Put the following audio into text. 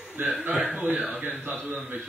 Yeah. All right. Cool. Yeah, I'll get in touch with them. Make sure.